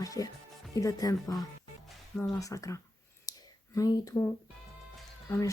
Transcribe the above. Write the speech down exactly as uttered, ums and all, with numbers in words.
Ile tempa. No masakra. No i tu mam.